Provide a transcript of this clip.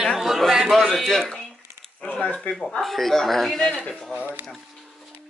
Those nice people. Cake, man. Nice people. I like them.